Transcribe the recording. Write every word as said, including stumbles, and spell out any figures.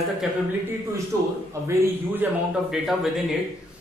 The capability to store a very huge amount of data within it.